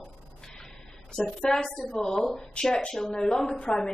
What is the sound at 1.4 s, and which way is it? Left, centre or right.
A woman's voice, centre.